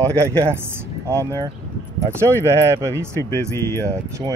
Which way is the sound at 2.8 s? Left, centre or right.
Centre.